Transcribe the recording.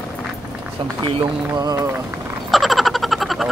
Isang kilong.